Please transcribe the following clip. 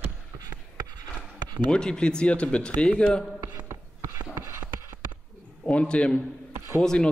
Multiplizierte Beträge und dem Cosinus.